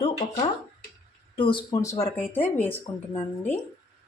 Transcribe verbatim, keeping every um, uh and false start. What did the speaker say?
ఒక two spoons వరకు అయితే వేసుకుంటున్నానండి.